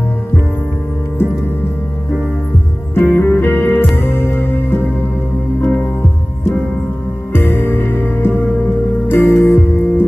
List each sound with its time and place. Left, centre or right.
2.9 s music: left
7.3 s music: left